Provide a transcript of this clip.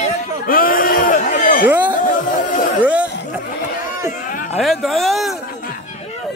Adentro, adentro.